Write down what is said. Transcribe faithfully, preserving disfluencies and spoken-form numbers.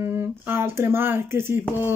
altre marche tipo.